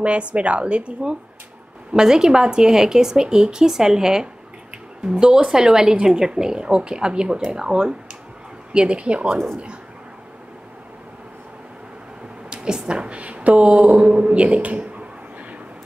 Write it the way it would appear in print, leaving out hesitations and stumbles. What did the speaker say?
मैं इसमें डाल देती हूँ। मज़े की बात यह है कि इसमें एक ही सेल है, दो सेलों वाली झंझट नहीं है। ओके, अब ये हो जाएगा ऑन। ये देखिए ऑन हो गया इस तरह। तो ये देखें।